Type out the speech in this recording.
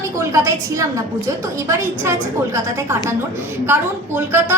আমি কলকাতায় ছিলাম না পুজোয়, তো এবারে ইচ্ছা আছে কলকাতাতে কাটানোর, কারণ কলকাতা।